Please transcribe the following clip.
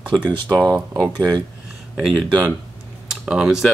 Click install, okay, and you're done. It's that